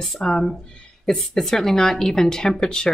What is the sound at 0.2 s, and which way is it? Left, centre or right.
Speech, centre.